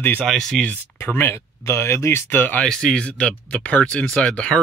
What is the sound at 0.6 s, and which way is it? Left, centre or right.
Speech, left.